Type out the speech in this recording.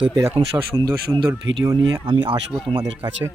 তো এরকম সব সুন্দর সুন্দর ভিডিও নিয়ে আমি আসবো তোমাদের কাছে।